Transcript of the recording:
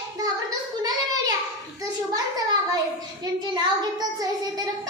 घाबरतोस कुणाला वेड्या? तू तर शुभांचा वाघ आहेस, ज्यांचे नाव घेतात सहसे ते रक्त.